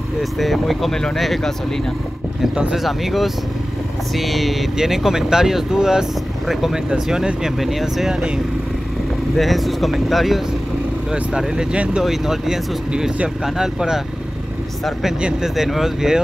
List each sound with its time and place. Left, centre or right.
0.2 s speech: centre
2.7 s speech: centre
9.4 s speech: centre
12.0 s speech: centre
15.1 s speech: centre
15.5 s speech: centre